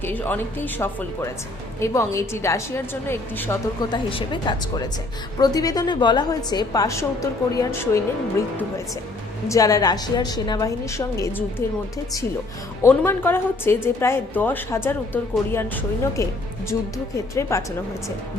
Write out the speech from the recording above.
অনেকটাই সফল করেছে এবং এটি রাশিয়ার জন্য একটি সতর্কতা হিসেবে কাজ করেছে। প্রতিবেদনে বলা হয়েছে, 500 উত্তর কোরিয়ান সৈন্যের মৃত্যু হয়েছে, যারা রাশিয়ার সেনাবাহিনীর সঙ্গে যুদ্ধের মধ্যে ছিল। অনুমান করা হচ্ছে যে প্রায় 10,000 উত্তর কোরিয়ান সৈন্যকে যুদ্ধক্ষেত্রে পাঠানো হয়েছে।